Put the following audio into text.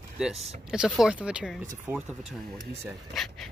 This. It's a fourth of a turn. It's a fourth of a turn, what he said.